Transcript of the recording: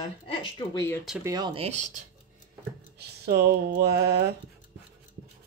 Extra weird, to be honest. So.